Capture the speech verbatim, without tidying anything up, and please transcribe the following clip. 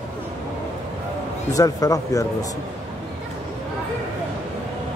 Güzel, ferah bir yer burası.